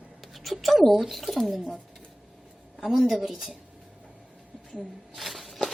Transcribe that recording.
초점을 어디로 잡는 거야? 아몬드 브리즈.